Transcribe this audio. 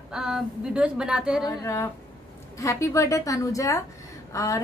Videos बनाते रहे। और हैप्पी बर्थडे तनुजा और।